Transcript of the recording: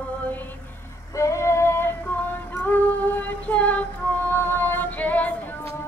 Per condurci al tuo Gesù.